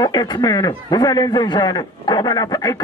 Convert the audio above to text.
X-Men uzalenze njani ngoba lapha.